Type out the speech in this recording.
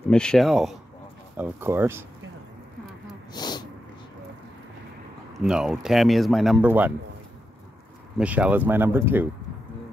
Michelle, of course. No, Tammy is my number one. Michelle is my number two.